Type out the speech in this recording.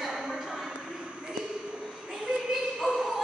One more time. Ready? Ready, ready, ready? Oh.